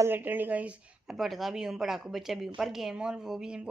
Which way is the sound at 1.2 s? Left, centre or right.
Centre.